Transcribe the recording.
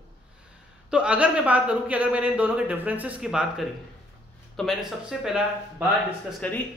तो अगर मैं बात करूं कि अगर मैंने इन दोनों के डिफरेंसेस की बात करी तो मैंने सबसे पहला बात डिस्कस करी।